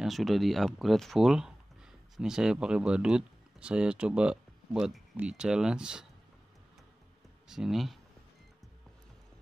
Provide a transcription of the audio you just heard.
Yang sudah di upgrade full. Ini saya pakai badut, saya coba buat di challenge sini.